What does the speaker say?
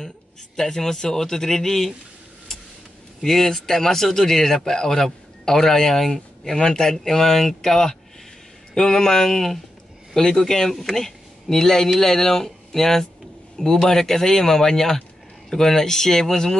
Start saya masuk auto trading, dia start masuk tu dia dah dapat aura yang memang tak, memang kau lah. So, memang kalau ikutkan apa ni, nilai-nilai dalam yang berubah dekat saya memang banyak lah. So kalau nak share pun semua.